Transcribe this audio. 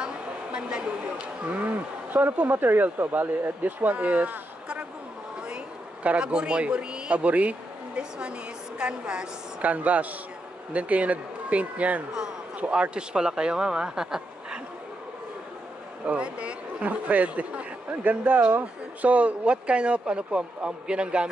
Mandaluyong. So ano po material to? Bali, this one is Karagumoy. Karagumoy. Aburi. Aburi. And this one is canvas. Canvas. Yeah. And then kayo nag-paint niyan. Oo. So artist pala kayo, ma'am, ah. Oh. Pwede. Pwede. Ang ganda, oh. So what kind of ano po ang ginagamit?